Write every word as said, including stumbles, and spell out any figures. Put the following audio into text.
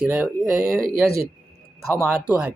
咧，有有陣時跑馬都係。